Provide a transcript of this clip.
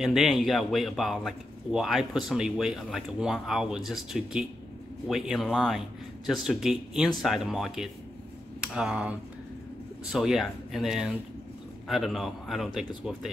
And then you gotta wait about like, well, I personally wait like 1 hour just to get wait in line, just to get inside the market. So yeah, and then I don't know, I don't think it's worth it.